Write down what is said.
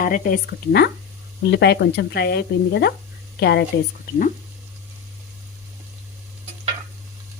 Carrot వేసుకుంటున్నా. ఉల్లిపాయ కొంచెం ఫ్రై అయిపోయింది కదా, క్యారెట్ వేసుకుంటున్నా.